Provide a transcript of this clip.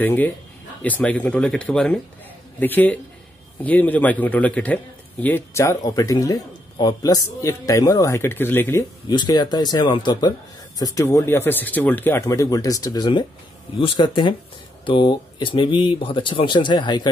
करेंगे इस micro controller kit के बारे में। देखिए, ये जो micro controller kit है ये 4 ऑपरेटिंग रिले और प्लस एक टाइमर और हाई कट के रिले के लिए यूज किया जाता है। इसे हम आमतौर पर 50 वोल्ट या फिर 60 वोल्ट के automatic voltage stabiliser में यूज करते हैं। तो इसमें भी बहुत अच्छे फंक्शंस है। High cut.